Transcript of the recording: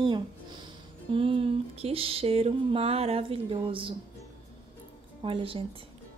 Que cheiro maravilhoso. Olha, gente.